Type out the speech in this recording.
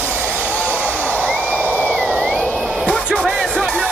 Put your hands up, yo.